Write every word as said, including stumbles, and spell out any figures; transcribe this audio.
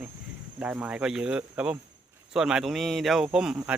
ได้ไม้ก็เยอะครับผม ส่วนไม้ตรงนี้เดี๋ยวผมอาจ